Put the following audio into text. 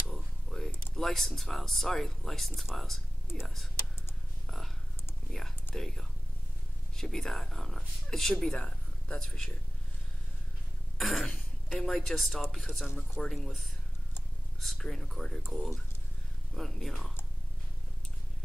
Wait, license files. Sorry, license files. Yes. Yeah, there you go. Should be that. I don't know. It should be that. That's for sure. It might just stop because I'm recording with Screen Recorder Gold. But, you know.